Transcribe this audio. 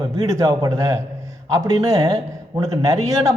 வீடு தேவைப்படுது அப்படின்னு உனக்கு நிறைய நம்ம.